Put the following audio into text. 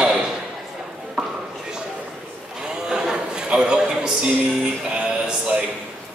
I would hope people see me as like